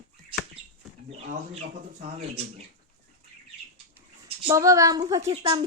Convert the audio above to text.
Bu ağzını kapatıp sana verdim bu. Baba, ben bu paketten bir